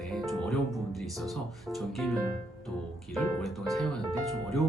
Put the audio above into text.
좀 어려운 부분들이 있어서 전기면도기를 오랫동안 사용하는데 좀 어려운.